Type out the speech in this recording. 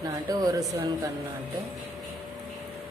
நாட்டு, ஒரு சிவன் கண் நாட்டு.